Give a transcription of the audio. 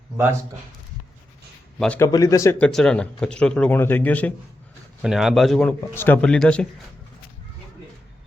બાસકા બાસકા પર લીધા છે કચરાના. કચરો થોડો ઘણો થઈ ગયો છે અને આ બાજુ પણ બાસકા પર લીધા છે.